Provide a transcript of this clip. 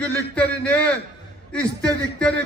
Özgürlüklerini istedikleri.